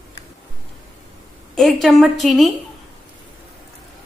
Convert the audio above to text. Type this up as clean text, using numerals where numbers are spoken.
1 चम्मच चीनी।